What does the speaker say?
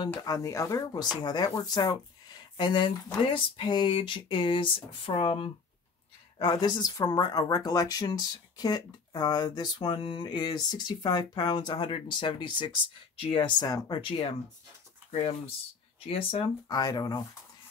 On the other. We'll see how that works out. And then this page is from, this is from a Recollections kit. This one is 65 pounds, 176 GSM, or GM, grams, GSM? I don't know.